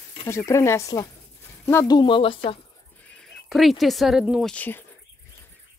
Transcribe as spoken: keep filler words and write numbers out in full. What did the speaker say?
Каже, принесла. Надумалася прийти серед ночі.